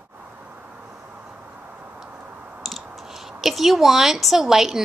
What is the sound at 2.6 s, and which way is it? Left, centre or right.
A woman's voice, centre.